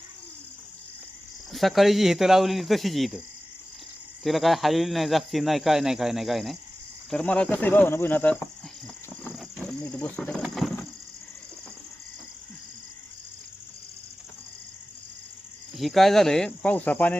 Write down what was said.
सकाळी जी इथं लावलेली तशीच इथं, तिला काय हलवली नाही, जागची नाही, काय नाही, काय नाही, काय नाही. तर मला कसं आहे भावा ना बहीण, आता नीट बसू द्या का. ही काय झालंय, पावसा पाण्या.